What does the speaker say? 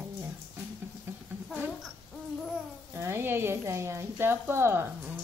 Ya. Ya, ya sayang. Kita apa?